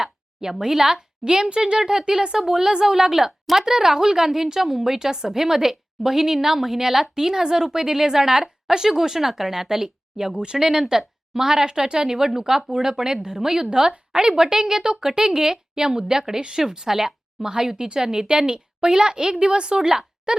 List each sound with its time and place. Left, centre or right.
0.6 s a woman's voice: centre
1.2 s a woman's voice: right; by 4.9 s centre
4.9 s a woman's voice: right
10.3 s a woman's voice: right